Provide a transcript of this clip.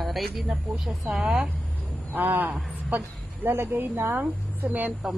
Ready na po siya sa paglalagay ng semento.